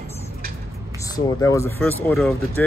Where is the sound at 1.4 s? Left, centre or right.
Centre.